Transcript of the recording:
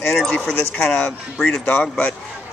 Energy for this kind of breed of dog, but